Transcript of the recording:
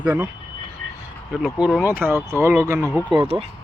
એટલો પૂરો ન થાય. આ વખતે હોલ વગરનો ભૂકો હતો.